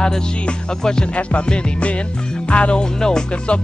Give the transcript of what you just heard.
To she? A question asked by many men. I don't know. Consult.